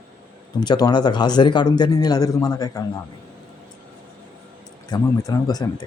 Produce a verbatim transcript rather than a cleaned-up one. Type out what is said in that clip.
तुमच्या तोंडाचा घास जरी काढून त्यांनी नेला तरी तुम्हाला काही कळणार नाही. त्यामुळे मित्रांनो, कसं आहे माहिती आहे?